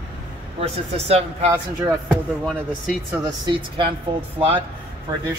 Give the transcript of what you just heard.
Of course, it's a 7-passenger. I folded one of the seats so the seats can fold flat for additional.